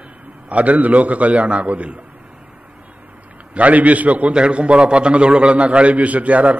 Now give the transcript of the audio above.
ಅದರಿಂದ ಲೋಕ ಕಲ್ಯಾಣ ಆಗೋದಿಲ್ಲ. ಗಾಳಿ ಬೀಸಬೇಕು ಅಂತ ಹಿಡ್ಕೊಂಬರೋ ಪತಂಗದ ಹುಳುಗಳನ್ನು ಗಾಳಿ ಬೀಸುತ್ತೆ, ಯಾರು.